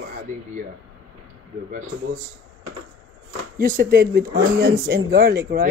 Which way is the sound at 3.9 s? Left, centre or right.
Right.